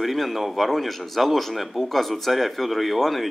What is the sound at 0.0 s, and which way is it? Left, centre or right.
Speech, centre.